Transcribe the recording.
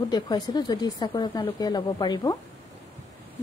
দেখুৱাইছিলোঁ, যদি ইচ্ছা কৰে আপোনালোকে ল'ব পাৰিব।